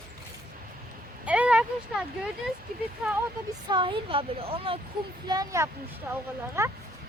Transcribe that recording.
Evet arkadaşlar, gördüğünüz gibi ta orada bir sahil var böyle. Onlar kum falan yapmışlar oralara.